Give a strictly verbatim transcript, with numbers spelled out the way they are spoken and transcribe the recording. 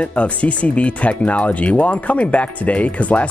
Of C C B Technology. Well, I'm coming back today because last